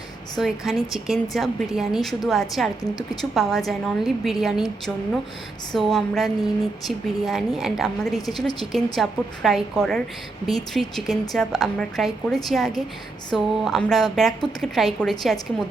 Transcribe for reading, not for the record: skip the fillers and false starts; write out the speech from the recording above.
So এখানে chicken চাপ বিরিয়ানি শুধু আছে, আর কিন্তু কিছু পাওয়া যায় না, অনলি বিরিয়ানির জন্য। সো আমরা নিয়ে নিচ্ছি বিরিয়ানি। অ্যান্ড আমাদের ইচ্ছে ছিল চিকেন চাপও ট্রাই করার। B3 chicken চাপ আমরা ট্রাই করেছি আগে। সো আমরা ব্যারাকপুর থেকে ট্রাই করেছি আজকে।